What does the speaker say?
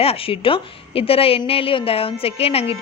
ಹಸಿಟ್ಟು. ಈ ಥರ ಎಣ್ಣೆಯಲ್ಲಿ ಒಂದು ಸೆಕೆಂಡ್ ಹಂಗೆ.